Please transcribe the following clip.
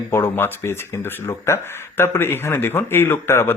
বড় মাছ পেয়েছে কিন্তু লোকটা। তারপরে এখানে দেখুন এই লোকটার আবার।